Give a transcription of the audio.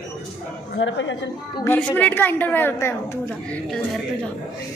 घर पे जा, चल तू। 20 मिनट का इंटरवल होता है, तू जा, चल घर पे जा।